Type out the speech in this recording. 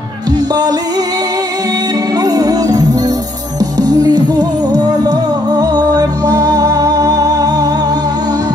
বালি।